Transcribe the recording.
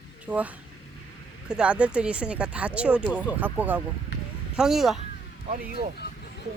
좋아. 그래도 아들들이 있으니까 다 치워주고 갖고 가고. 경이가. 아니 이거.